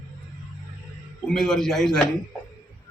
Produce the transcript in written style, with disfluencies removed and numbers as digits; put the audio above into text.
उमेदवारी जाहीर झाली.